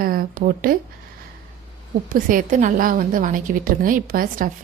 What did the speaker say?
போட்டு உப்பு சேர்த்து நல்லா வந்து வணக்கி விட்டுருங்க. இப்போ ஸ்டஃப்.